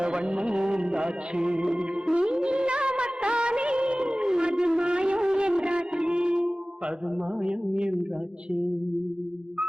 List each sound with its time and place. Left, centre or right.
0.0 s music: centre
2.1 s music of bollywood: centre
7.4 s a sound: centre